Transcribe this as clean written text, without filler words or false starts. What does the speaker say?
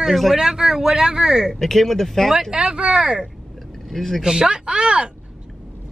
Whatever, whatever. It came with the factory. Whatever. Usually comes. Shut up.